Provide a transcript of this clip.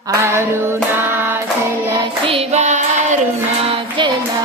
Arunachal Shiva Arunachal.